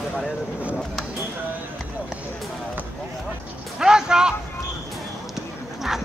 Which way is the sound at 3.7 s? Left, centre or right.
Centre.